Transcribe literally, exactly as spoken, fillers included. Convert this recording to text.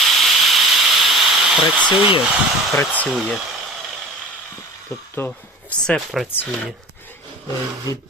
Працює? Працює. Тобто все працює. Від